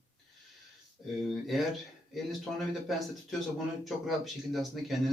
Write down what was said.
Eğer eliniz tornavida pense tutuyorsa bunu çok rahat bir şekilde aslında kendiniz